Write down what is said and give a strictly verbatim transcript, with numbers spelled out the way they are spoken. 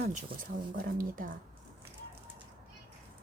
원 주고 사온 거랍니다.